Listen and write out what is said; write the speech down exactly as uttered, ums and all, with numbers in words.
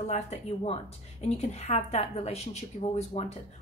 Life that you want, and you can have that relationship you've always wanted.